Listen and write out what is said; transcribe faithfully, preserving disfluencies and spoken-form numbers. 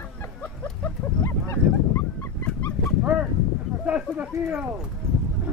First, process to the field.